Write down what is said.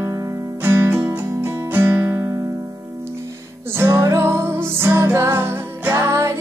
Zor olsa da gel.